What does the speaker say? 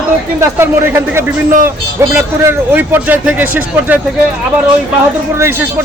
দক্ষিণ রাস্তার মোড় এখান থেকে বিভিন্ন গোপীনাথপুরের ওই পর্যায় থেকে শেষ পর্যায় থেকে আবার ওই বাহাদুরপুরের এই শেষ।